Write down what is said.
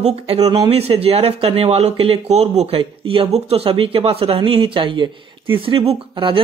Book agronomy से JRF करने वालों के लिए कोर बुक है। यह बुक तो सभी के पास रहनी ही चाहिए। तीसरी बुक राजेंद्र।